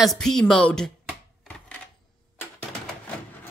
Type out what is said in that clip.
SP mode.